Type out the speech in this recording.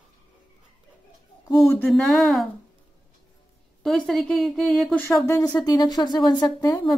कूदना। तो इस तरीके के ये कुछ शब्द हैं जैसे 3 अक्षर से बन सकते हैं। मैं